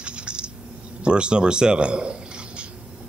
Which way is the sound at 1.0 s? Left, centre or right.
Right.